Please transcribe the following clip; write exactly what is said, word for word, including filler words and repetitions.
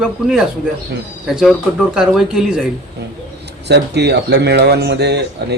किंवा कुणीही असू द्या, त्याच्यावर कठोर कारवाई केली जाईल. साहेब, की आपल्या मेळाव्यांमध्ये अनेक.